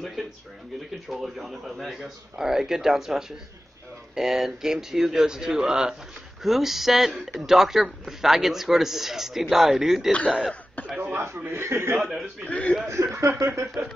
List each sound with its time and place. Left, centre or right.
0.2 s a man's voice: centre
11.1 s speech: right
12.0 s a man's voice: centre
12.4 s speech: left
12.8 s speech: right
13.8 s speech: right